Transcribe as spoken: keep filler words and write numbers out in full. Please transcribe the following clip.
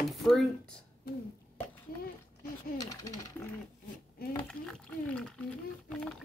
Fruit.